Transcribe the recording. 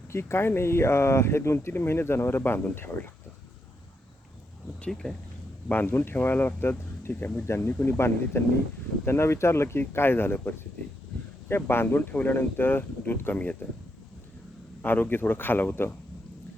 की काय नाही, हे 2-3 महिने जनावरं बांधून ठेवावी लागतात. ठीक आहे, बांधून ठेवायला लागतात, ठीक आहे. मग ज्यांनी कोणी बांधली त्यांना विचारलं की काय झालं परिस्थिती, काय बांधून ठेवल्यानंतर दूध कमी येतं, आरोग्य थोडं खालावतं.